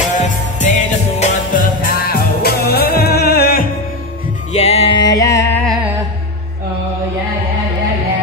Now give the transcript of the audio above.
They just want the power. Yeah, yeah. Oh, yeah, yeah, yeah, yeah.